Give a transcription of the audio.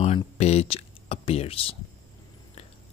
Page appears.